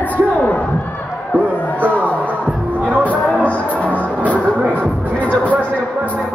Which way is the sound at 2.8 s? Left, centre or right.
Right.